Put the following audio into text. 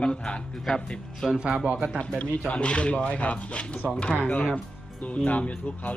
มาตรฐานคือ ครับ 80 ส่วนฝาบอกก็ตัดแบบนี้เจาะรูเรียบร้อยครับสองข้างนะครับ ดูตาม YouTube เขา